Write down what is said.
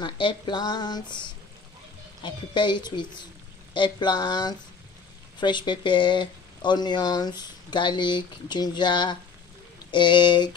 My eggplant, I prepare it with eggplant, fresh pepper, onions, garlic, ginger, egg.